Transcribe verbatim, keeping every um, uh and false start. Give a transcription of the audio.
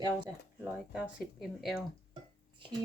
จ้ะร้อยเก้าสิบ มล.